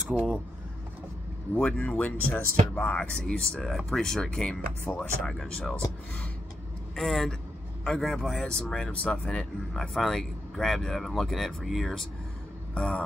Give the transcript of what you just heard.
School wooden Winchester box. It used to, I'm pretty sure it came full of shotgun shells. And my grandpa had some random stuff in it, and I finally grabbed it. I've been looking at it for years.